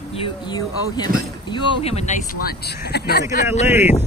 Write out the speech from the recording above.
You owe him a nice lunch. Look at that lathe.